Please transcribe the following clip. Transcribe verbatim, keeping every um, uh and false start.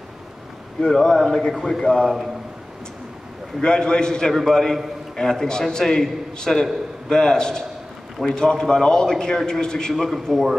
Good, all right, I'll make it quick. Um, congratulations to everybody, and I think Sensei said it best when he talked about all the characteristics you're looking for.